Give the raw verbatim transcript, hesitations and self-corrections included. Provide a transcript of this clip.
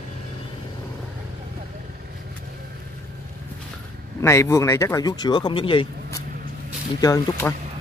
Này vườn này chắc là vú sữa không những gì. Đi chơi một chút coi.